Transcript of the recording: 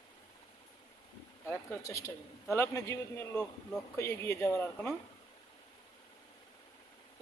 Collect করার চেষ্টা করবেন। তাহলে আপনার জীবনের লক্ষ্য এগিয়ে যাওয়ার আর কোনো।